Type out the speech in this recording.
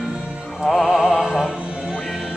Ah,